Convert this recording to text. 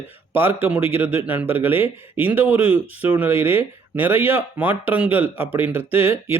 பார்க்க முடிகிறது நண்பர்களே. இந்த ஒரு சூழ்நிலையிலே நிறைய மாற்றங்கள் அப்படின்றது.